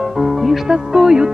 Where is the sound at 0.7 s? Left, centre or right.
Centre.